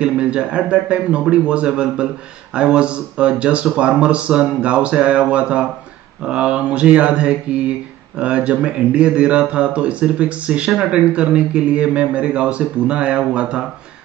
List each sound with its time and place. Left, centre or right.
0.0 s speech: centre